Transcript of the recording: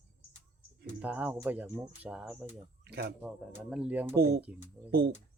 เป็นพระเฮาก็บ่อยากมุสา บ่อยาก ครับ เว้าไปว่ามันเรื่องบ่เป็นจริง ปู่